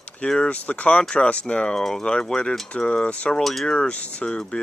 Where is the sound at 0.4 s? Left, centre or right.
Left.